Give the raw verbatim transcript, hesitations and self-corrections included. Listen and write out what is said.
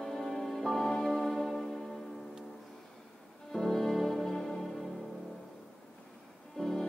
(no speech)